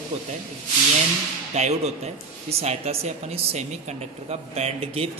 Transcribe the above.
होता है, एक PN diode होता है, इस सहायता से अपन इस सेमीकंडक्टर का बैंड गैप।